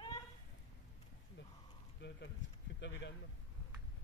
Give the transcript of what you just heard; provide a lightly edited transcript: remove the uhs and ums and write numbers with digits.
No, ¿dónde está? Está mirando.